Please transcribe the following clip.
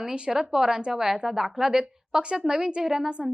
शरद पवारांच्या वयाचा दाखला देत पक्षात नवीन चेहऱ्यांना संधी.